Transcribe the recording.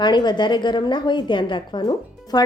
પાણી વધારે ગરમ ના હોય ધ્યાન રાખવાનું.